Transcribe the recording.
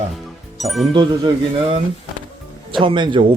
자, 온도 조절기는 처음에 이제